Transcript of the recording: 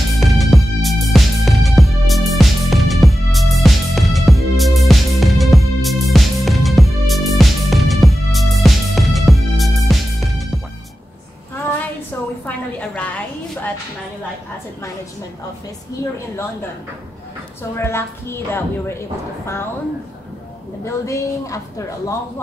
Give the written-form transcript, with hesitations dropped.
Hi, so we finally arrived at Manulife Asset Management Office here in London. So we're lucky that we were able to find the building after a long